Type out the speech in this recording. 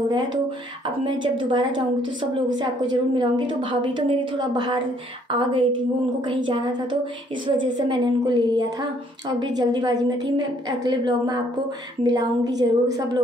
हो रहा है। तो अब मैं जब दोबारा जाऊंगी तो सब लोगों से आपको ज़रूर मिलाऊंगी। तो भाभी तो मेरी थोड़ा बाहर आ गई थी, वो उनको कहीं जाना था तो इस वजह से मैंने उनको ले लिया था और भी जल्दीबाजी में थी। मैं अगले ब्लॉग में आपको मिलाऊंगी ज़रूर सब लोग।